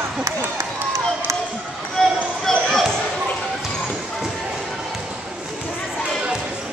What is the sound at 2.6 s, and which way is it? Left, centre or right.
Basketball bounce, centre.